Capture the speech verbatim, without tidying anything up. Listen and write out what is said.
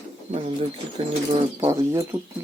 У мене декілька ніби пар є тут.